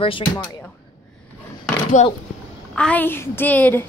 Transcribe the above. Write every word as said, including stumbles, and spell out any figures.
Anniversary Mario. But I did.